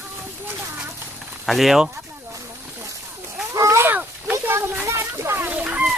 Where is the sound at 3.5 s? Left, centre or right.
Right.